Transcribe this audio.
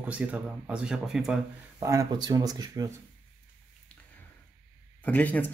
Fokussierter war. Also ich habe auf jeden Fall bei einer Portion was gespürt. Verglichen jetzt.